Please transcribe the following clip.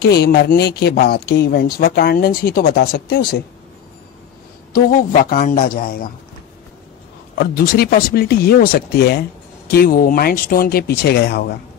के मरने के बाद के इवेंट्स वकांडन्स ही तो बता सकते हैं उसे, तो वो वकांडा जाएगा। और दूसरी पॉसिबिलिटी ये हो सकती है कि वो माइंड स्टोन के पीछे गया होगा।